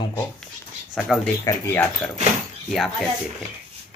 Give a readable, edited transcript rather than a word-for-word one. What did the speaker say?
को शकल देख करके याद करो कि आप कैसे थे।